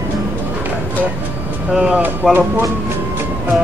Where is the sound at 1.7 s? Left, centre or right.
Centre.